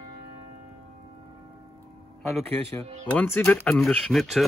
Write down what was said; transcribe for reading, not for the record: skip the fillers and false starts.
Hallo Kirche. Und sie wird angeschnitten.